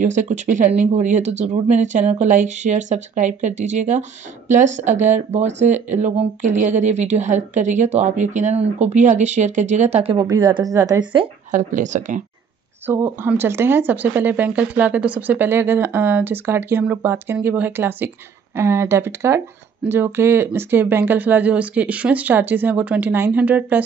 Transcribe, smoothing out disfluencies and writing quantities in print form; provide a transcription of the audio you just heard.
से कुछ भी लर्निंग हो रही है तो ज़रूर मेरे चैनल को like, share, subscribe कर दीजिएगा। प्लस अगर बहुत से लोगों के लिए अगर ये वीडियो हेल्प कर रही है तो आप यकीनन उनको भी आगे शेयर कीजिएगा ताकि वो भी ज़्यादा से ज़्यादा इससे हेल्प ले सकें। सो हम चलते हैं सबसे पहले बैंक अल-फलाह के। तो सबसे पहले अगर जिस कार्ड की हम लोग बात करेंगे वो है classic debit card, जो कि इसके बैंक अल-फलाह जो इसके इशुएंस चार्जेस हैं वो 2900 प्लस।